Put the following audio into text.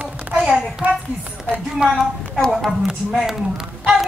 Yɛ ne catechist adwuma no wɔ aburokyiman mu.